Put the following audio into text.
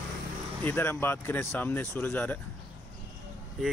इधर हम बात करें, सामने सूरज आ रहा है।